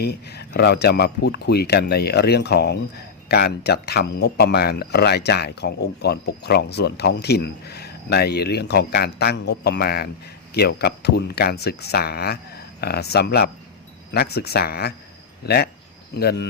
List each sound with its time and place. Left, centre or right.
0.0 s speech: left